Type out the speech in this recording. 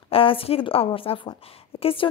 Cyclique de Haworth عفوا. Question.